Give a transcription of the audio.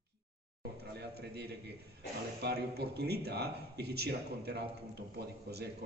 Tra le altre deleghe alle pari opportunità, e che ci racconterà appunto un po' di cos'è il